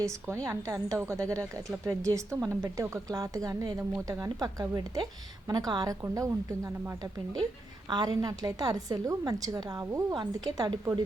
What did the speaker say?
చేసుకొని అంటే అంతా ఒక దగ్గర ఇట్లా ప్రెస్ చేస్తూ మనం పెట్టే ఒక క్లాత్ కానీ లేదా మూత కానీ పక్కకు పెడితే మనకు ఆరకుండా ఉంటుందన్నమాట. పిండి ఆరినట్లయితే అరిసెలు మంచిగా రావు. అందుకే తడిపొడి.